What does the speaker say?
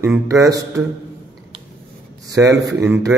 Interest, self interest.